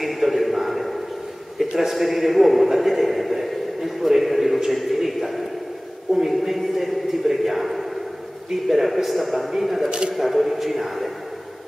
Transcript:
Spirito del male e trasferire l'uomo dalle tenebre nel tuo regno di luce infinita. Umilmente ti preghiamo, libera questa bambina dal peccato originale.